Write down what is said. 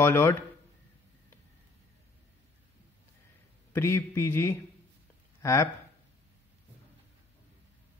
Download PrePG app.